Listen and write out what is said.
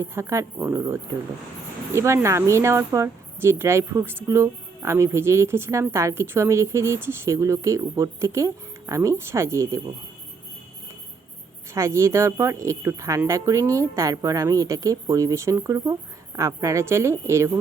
থাকার অনুরোধ রইল। এবার নামিয়ে নেওয়ার পর যে ড্রাই ফ্রুটসগুলো আমি ভেজে রেখেছিলাম তার কিছু আমি রেখে দিয়েছি, সেগুলোকে উপর থেকে আমি সাজিয়ে দেব। সাজিয়ে দেওয়ার পর একটু ঠান্ডা করে নিয়ে তারপর আমি এটাকে পরিবেশন করব। আপনারা চাইলে এরকম।